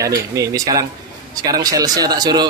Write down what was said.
Ya nih, sekarang salesnya tak suruh.